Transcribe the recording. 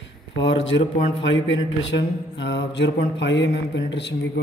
For 0.5 penetration, 0.5 mm penetration we got.